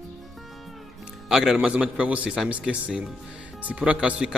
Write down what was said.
Ah, galera, mais uma dica pra vocês, tá me esquecendo. Se por acaso ficar